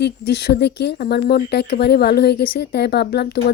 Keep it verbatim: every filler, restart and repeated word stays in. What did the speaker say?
দৃশ্য দেখে আমার মনটা একেবারে ভালো হয়ে গেছে, তাই ভাবলাম তোমাদের।